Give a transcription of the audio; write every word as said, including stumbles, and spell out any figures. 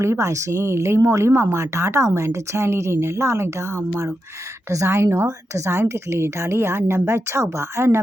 လေးပါရှင်လိမ္မော်လေးမှာမှဓားတောင်ပံတချမ်းလေးတွေနဲ့လှလိုက်တာအမတို့ဒီဇိုင်းနော်ဒီဇိုင်းတစ်ကလေးဒါလေးကနံပါတ်ခြောက်ပါအဲ။